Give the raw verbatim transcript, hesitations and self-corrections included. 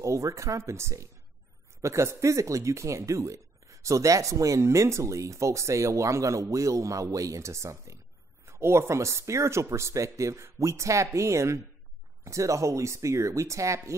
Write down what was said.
Overcompensate because physically you can't do it. So that's when mentally folks say, oh, well, I'm gonna will my way into something. Or from a spiritual perspective, we tap in to the Holy Spirit. We tap